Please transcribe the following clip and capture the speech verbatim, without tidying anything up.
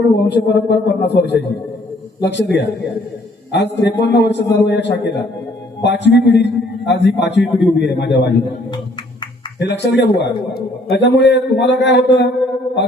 वंश परंपरा पन्नास वर्षाची, लक्षात घ्या. आज त्रेपन्न वर्ष चालू आहे या शाखेला. पाचवी पिढी, आज ही पाचवी पिढी उभी आहे माझ्या बाजूला, हे लक्षात घ्या बुवा. त्याच्यामुळे तुम्हाला काय होतं?